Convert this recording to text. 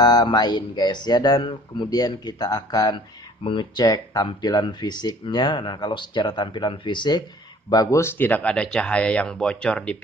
Main guys ya, dan kemudian kita akan mengecek tampilan fisiknya. Nah, kalau secara tampilan fisik bagus, tidak ada cahaya yang bocor di.